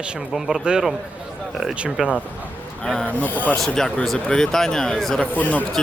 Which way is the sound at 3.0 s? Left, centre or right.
Left.